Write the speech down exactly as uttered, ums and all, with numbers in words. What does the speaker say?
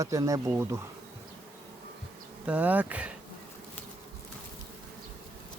Не буду. Так.